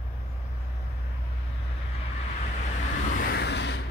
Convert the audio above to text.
(no speech)